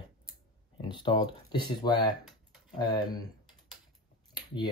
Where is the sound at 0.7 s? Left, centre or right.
Centre.